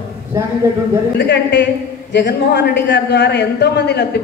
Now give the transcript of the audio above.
Sanction చేయడం జరిగింది. ఎందుకంటే జగన్మోహన్ రెడ్డి గారి ద్వారా ఎంతో మంది లబ్ధి.